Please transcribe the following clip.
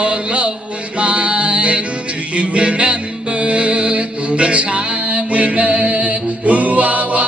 Love was mine. Do you remember the time we met? Ooh, ah,